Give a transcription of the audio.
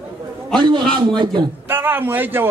Aliwo khamwaja. Khamwaja.